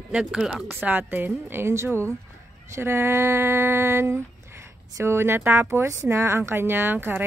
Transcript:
Nag-clock sa atin. Ayun siya, oh. Sharan! So, natapos na ang kanyang